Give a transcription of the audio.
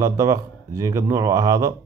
Dabaq, jiingad, nuucu ahaado.